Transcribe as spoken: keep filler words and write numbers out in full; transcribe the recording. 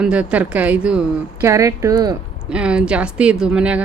ಒಂದು ತರ್ಕ ಇದು ಕ್ಯಾರೆಟು ಜಾಸ್ತಿ ಇದ್ವು ಮನ್ಯಾಗ.